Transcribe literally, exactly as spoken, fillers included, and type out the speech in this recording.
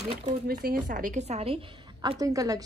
Coat में से हैं सारे के सारे। अब तो इनका।